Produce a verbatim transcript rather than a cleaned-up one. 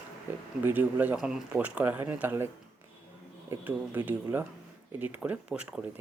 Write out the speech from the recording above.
ভিডিওগুলো যখন পোস্ট করা হয়নি, তাহলে একটু ভিডিওগুলো এডিট করে পোস্ট করে দিই।